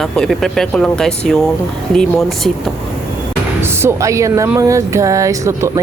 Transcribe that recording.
Ako, ipiprepare ko lang guys yung limoncito. So ayan na mga guys, luto na.